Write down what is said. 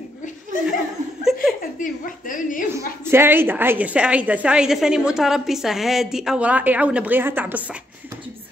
هذه وحده وني وحده. سعيدة، هيا سعيدة، سعيدة ثاني متربصة هادئة ورائعة ونبغيها تاع بصح.